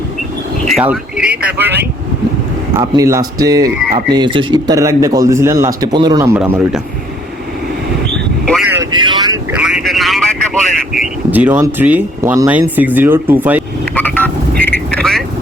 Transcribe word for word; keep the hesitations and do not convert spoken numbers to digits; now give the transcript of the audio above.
কাল থ্রি, তারপর ভাই? আপনি লাস্টে, আপনি হচ্ছে ইফতারের আগে কল দিয়েছিলেন, লাস্টে পনেরো নাম্বার আমার ওইটা। পনেরো, জিরো ওয়ান, মানে নাম্বারটা বলেন আপনি। Zero one three one nine six zero two five. তারপরে?